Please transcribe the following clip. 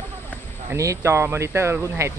อันนี้จอมอนิเตอร์รุ่นไฮเท